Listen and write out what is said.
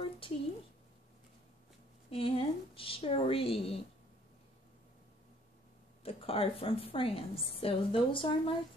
Tea and Cherie, the card from France. So those are my